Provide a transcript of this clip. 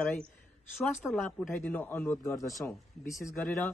स्वास्थ्य लाभ उठाइदिन अनुरोध गर्दछौँ। विशेष गरेर।